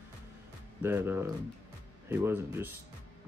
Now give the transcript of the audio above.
That he wasn't just